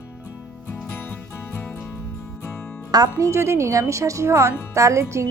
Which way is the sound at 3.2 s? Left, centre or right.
Right.